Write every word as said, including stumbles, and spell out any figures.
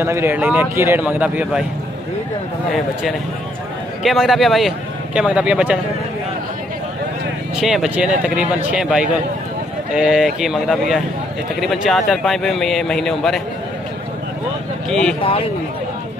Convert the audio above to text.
भी रेट लेने। की रेट मंगदा पिया भाई? ये बच्चे ने क्या मंगदा पिया भाई? क्या मंगदा पिया बच्चा? छे बच्चे ने तकरीबन छे भाई को। की मंगदा पिया? ये तकरीबन चार चार पाँच महीने उम्र है। की?